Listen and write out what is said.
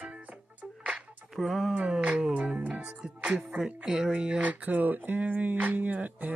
Bros. It's different area code, area.